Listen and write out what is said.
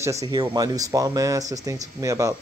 Jesse here with my new SpaMask. This thing took me about